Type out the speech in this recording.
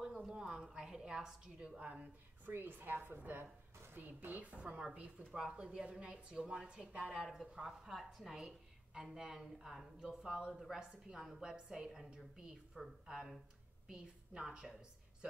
Along, I had asked you to freeze half of the beef from our beef with broccoli the other night, so you'll want to take that out of the crock pot tonight, and then you'll follow the recipe on the website under beef for beef nachos. So